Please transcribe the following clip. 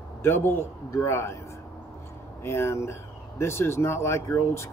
Double drive. And this is not like your old